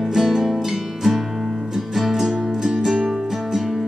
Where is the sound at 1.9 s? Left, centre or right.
Centre.